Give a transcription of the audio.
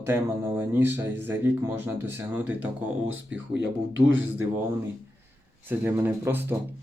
Тема, нова ніша, і за рік можна досягнути такого успіху. Я був дуже здивований. Це для мене просто.